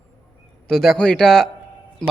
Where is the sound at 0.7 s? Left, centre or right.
Centre.